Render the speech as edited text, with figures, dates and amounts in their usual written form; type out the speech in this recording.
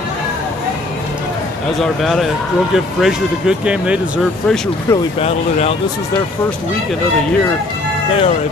As Arvada will give Frazier the good game they deserve. Frazier really battled it out. This is their first weekend of the year. They are a